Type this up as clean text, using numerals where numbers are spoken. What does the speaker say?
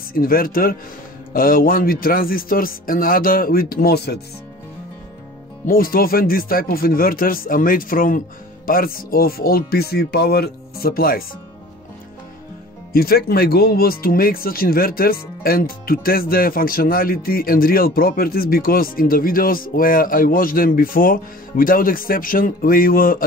Inverter, one with transistors and other with MOSFETs. Most often these type of inverters are made from parts of old PC power supplies. In fact, my goal was to make such inverters and to test their functionality and real properties, because in the videos where I watched them before, without exception, they were